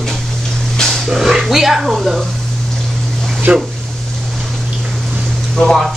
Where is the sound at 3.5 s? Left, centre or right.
Right.